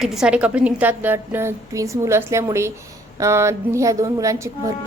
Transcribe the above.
किती सारे कपडे निघतात ट्विन्स मुलं असल्यामुळे. ह्या दोन मुलांचे भरपूर.